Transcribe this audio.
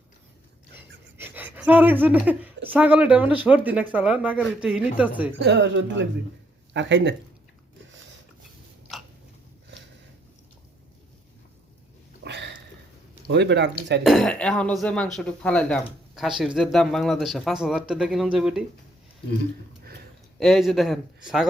আরেকজনে ছাগল এটা মানে সর্দি নাক চালা নাকের ভিতরে হিনিত আছে। সর্দি লাগছে, আর খাই না। ওই বেটা আনতে চাই। এখনো যে মাংসটুকু ফালাইলাম, খাসির যে দাম বাংলাদেশে 5000 টাকা কিনুন যাবে। এই যে দেখেন ছাগল।